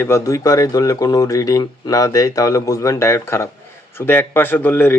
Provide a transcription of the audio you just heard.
বা দুই পারে ধরলে কোনো রিডিং না দেয়, তাহলে বুঝবেন ডায়োড খারাপ। শুধু এক পাশে ধরলে।